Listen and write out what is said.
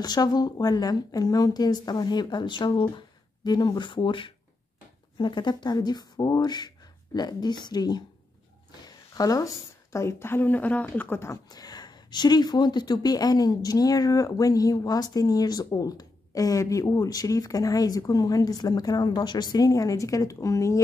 ال shovel ولا ال mountains؟ طبعا هيبقى ال shovel، دي number 4. أنا كتبت على دي 4، لا دي 3. خلاص، طيب تعالوا نقرا القطعة. شريف wanted to be an engineer when he was 10 years old. بيقول شريف كان عايز يكون مهندس لما كان عنده 10 سنين، يعني دي كانت أمنية.